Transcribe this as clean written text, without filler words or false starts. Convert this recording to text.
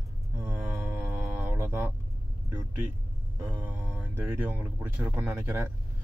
அவ்வளோதான் டியூட்டி. இந்த வீடியோ உங்களுக்கு பிடிச்சிருக்கும்னு நினைக்கிறேன்.